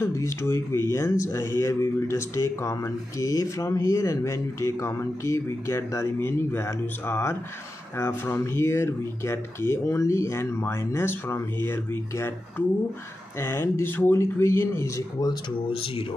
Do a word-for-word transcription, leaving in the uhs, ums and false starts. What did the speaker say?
These two equations, uh, here we will just take common k from here, and when you take common k, we get the remaining values are uh, from here we get k only, and minus from here we get two, and this whole equation is equals to zero.